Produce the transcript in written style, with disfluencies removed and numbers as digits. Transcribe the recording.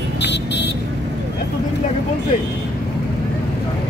এত দেরি লাগে বলতে?